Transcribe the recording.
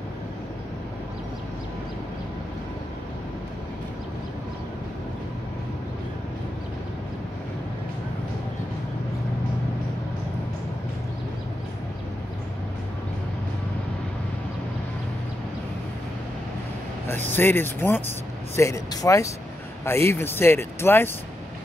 I said this once, said it twice, I even said it thrice.